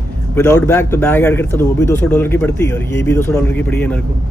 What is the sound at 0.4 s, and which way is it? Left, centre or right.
Speech, centre.